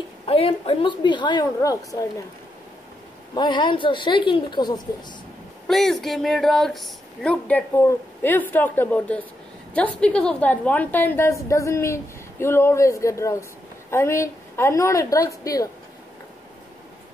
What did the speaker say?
I must be high on drugs right now. My hands are shaking because of this. Please give me drugs. Look, Deadpool, we've talked about this. Just because of that one time, that doesn't mean you'll always get drugs. I mean, I'm not a drugs dealer.